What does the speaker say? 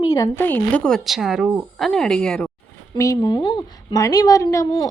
మీరంతా ఎందుకు వచ్చారు అని అడిగారు. మేము మణివర్ణము